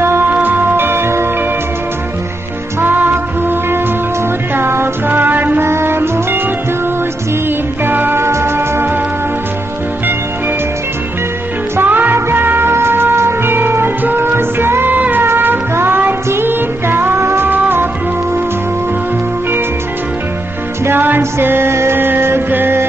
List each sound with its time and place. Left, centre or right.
0.0 s music: right
0.3 s music: right
2.8 s music: right
7.4 s music: right
8.2 s music: right
11.7 s music: right
20.8 s music: right